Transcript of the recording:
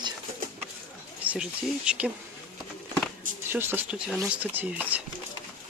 Сердечки. Все за 199.